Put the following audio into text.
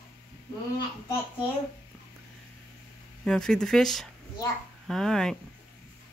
That too. You want to feed the fish? Yep. All right.